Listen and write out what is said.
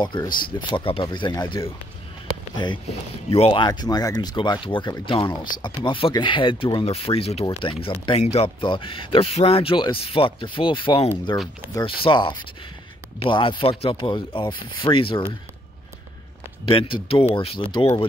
Fuckers that fuck up everything I do. Okay? You all acting like I can just go back to work at McDonald's. I put my fucking head through one of their freezer door things. I banged up the... They're fragile as fuck. They're full of foam. They're soft. But I fucked up a freezer, bent the door so the door would